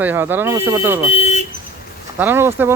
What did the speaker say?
হ্যাঁ, দাঁড়ানো অবস্থায় পড়তে পারবা, দাঁড়ানো অবস্থায়।